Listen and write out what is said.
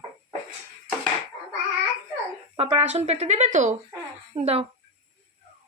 পাপার আসন পেতে দেবে তো? দাও।